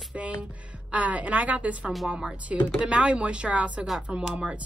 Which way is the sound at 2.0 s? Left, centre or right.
Centre.